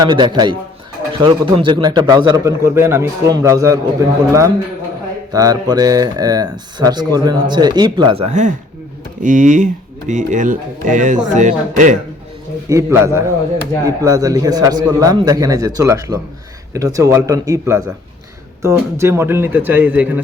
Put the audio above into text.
আমি দেখাই। সর্বপ্রথম যে কোনো একটা ব্রাউজার ওপেন করবেন। আমি Chrome browser open করলাম। তারপরে সার্চ করবেন হচ্ছে ই প্লাজা, হ্যাঁ, EPLAZA, E Plaza, E Plaza লিখে সার্চ করলাম। দেখেন এই যে চলে আসলো, এটা হচ্ছে ওয়ালটন ই প্লাজা। তো যে মডেল নিতে চাই, এই যে এখানে।